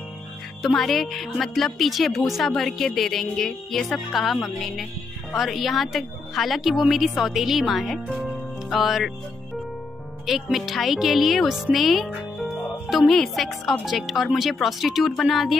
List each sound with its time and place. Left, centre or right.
0.7 s speech: centre
10.2 s speech: centre